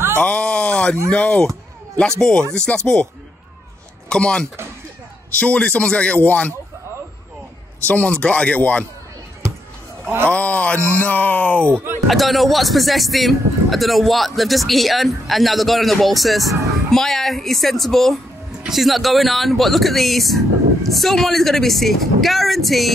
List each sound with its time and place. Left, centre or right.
0.2 s a sound: centre
1.1 s speech: left
2.0 s speech: centre
4.1 s speech: centre
7.8 s speech: left
10.3 s speech: left
11.7 s speech: right
12.1 s speech: centre